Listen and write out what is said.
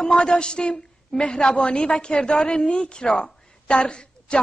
ما داشتیم مهربانی و کردار نیک را در.